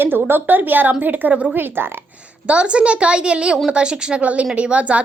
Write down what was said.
ಎಂದು doctor B R Ambedkar ಅವರು ಹೇಳಿದ್ದಾರೆ. ದೌರ್ಜನ್ಯ ಕಾಯ್ದೆಯಲ್ಲಿ ಉನ್ನತ ಶಿಕ್ಷಣಗಳಲ್ಲಿ ನಡೆಯುವ ಜಾತಿ.